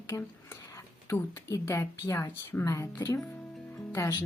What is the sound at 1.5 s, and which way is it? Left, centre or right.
A woman's voice, left.